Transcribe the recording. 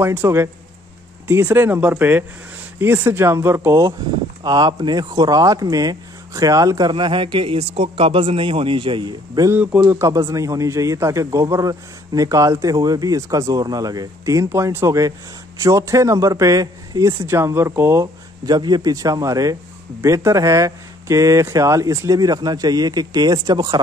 Points हो गए। तीसरे नंबर पे इस जानवर को आपने खुराक में ख्याल करना है कि इसको कब्ज़ नहीं होनी चाहिए, बिल्कुल कब्ज़ नहीं होनी चाहिए, ताकि गोबर निकालते हुए भी इसका जोर ना लगे। 3 पॉइंट्स हो गए। चौथे नंबर पे इस जानवर को जब ये पीछा मारे, बेहतर है कि ख्याल इसलिए भी रखना चाहिए कि केस जब खराब।